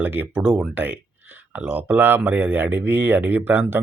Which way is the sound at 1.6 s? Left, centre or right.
Right.